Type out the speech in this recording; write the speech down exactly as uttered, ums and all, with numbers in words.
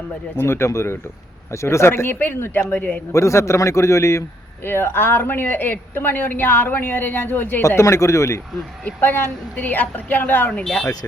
മുന്നൂറ്റമ്പത് രൂപ കിട്ടും. പക്ഷേ ഒരു ദിവസം എത്ര- തുടങ്ങിയപ്പോ ഇരുന്നൂറ്റമ്പത് രൂപയായിരുന്നു. ഒരു ദിവസം എത്ര മണിക്കൂർ ജോലി ചെയ്യും? ഏ, ആറ് മണി വ- എട്ട് മണി തുടങ്ങി ആറ് മണി വരെ ഞാൻ ജോലി ചെയ്തായിരുന്നു. പത്ത് മണിക്കൂർ ജോലി ചെയ്യും. ഉം. ഇപ്പൊ ഞാൻ ഇത്തിരി അത്രയ്ക്ക് അങ്ങോട്ട് ആവണില്ല. അത് ശരി.